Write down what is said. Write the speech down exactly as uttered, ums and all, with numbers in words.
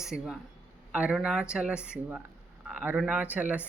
Shiva Arunachal Shiva Arunachal.